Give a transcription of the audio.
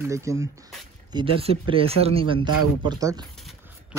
लेकिन इधर से प्रेशर नहीं बनता है ऊपर तक। तो।